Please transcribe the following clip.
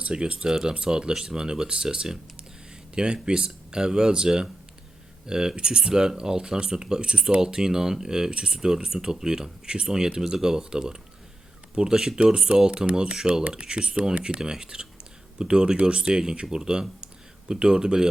Sizə göstərirəm sadələşdirmə növbəti hissəsi. Demək biz əvvəlcə 3 üstülər 6-ların üstünə, 3 üstü 6 ilə 3 üstü 4 üstünü toplayıram. 2 üstü 17-miz də qabaqda var. Buradakı 4 üstü 6-mız uşaqlar 2 üstü 12 deməkdir. Bu 4-ü görürsünüz yəqin ki burada. Bu 4-ü belə.